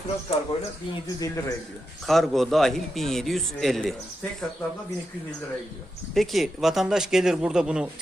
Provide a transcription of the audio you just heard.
Sürat kargoyla 1750 liraya gidiyor. Kargo dahil 1750. Tek katlarda 1250 liraya gidiyor. Peki vatandaş gelir burada bunu